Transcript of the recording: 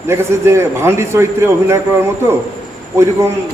দেখা যাচ্ছে যে ভান্ডি চরিত্রে অভিনয় করার মতো ওইরকম।